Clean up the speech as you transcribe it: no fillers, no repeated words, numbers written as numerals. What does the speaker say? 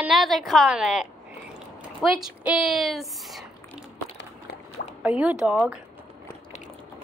Another comment, which is, are you a dog?